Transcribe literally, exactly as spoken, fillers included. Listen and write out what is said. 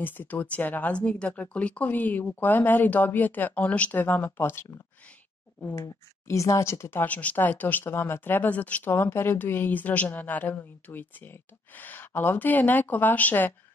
Institucija raznih, dakle koliko vi u kojoj meri dobijate ono što je vama potrebno. U, i znaćete tačno šta je to što vama treba, zato što u ovom periodu je izražena naravno intuicija i to. Ali ovde je neko vaše